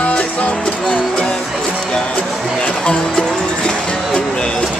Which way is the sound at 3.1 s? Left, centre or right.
Centre.